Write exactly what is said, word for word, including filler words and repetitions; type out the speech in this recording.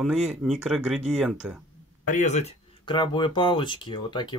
Микроингредиенты. Нарезать крабовые палочки вот таким.